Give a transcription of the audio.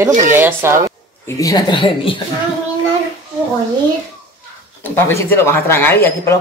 Porque ya sabe. Y viene atrás de mí. Mami, no puedo ir. Para ver si te lo vas a tragar y aquí para los